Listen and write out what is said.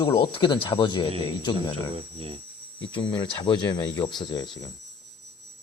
이쪽을 어떻게든 잡아줘야 돼. 이쪽 면을. 양쪽을, 예. 이쪽 면을 잡아줘야만 이게 없어져요, 지금.